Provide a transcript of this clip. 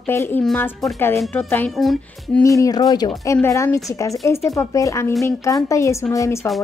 Y más porque adentro traen un mini rollo. En verdad, mis chicas, este papel a mí me encanta y es uno de mis favoritos.